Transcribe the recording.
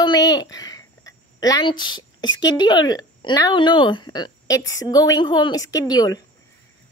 Me lunch schedule. Now, no. It's going home schedule.